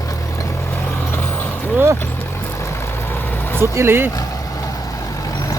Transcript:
เออ สุดอีหลี